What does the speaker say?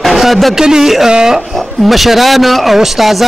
د کلي مشران او استادان.